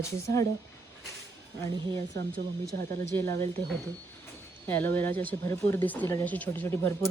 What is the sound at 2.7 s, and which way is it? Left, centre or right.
Speech, right.